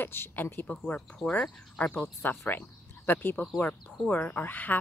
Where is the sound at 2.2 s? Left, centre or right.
Left.